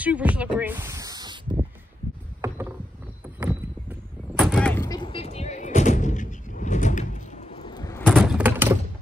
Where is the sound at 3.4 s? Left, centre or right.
Centre.